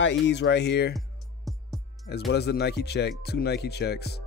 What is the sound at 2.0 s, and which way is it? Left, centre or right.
Speech, left.